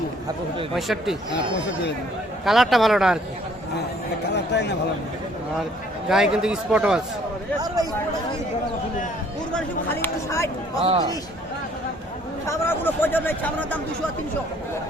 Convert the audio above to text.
65। হ্যাঁ, 65। কালারটা ভালো না আর কি। হ্যাঁ, কালারটাই না ভালো না। আর গায়ে কিন্তু স্পটও আছে। চামড়াগুলো প্রয়োজন নাই, চামড়ার দাম 200 আর 300।